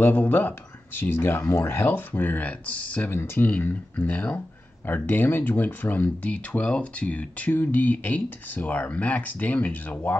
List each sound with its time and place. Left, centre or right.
0.0 s speech: left
3.1 s speech: left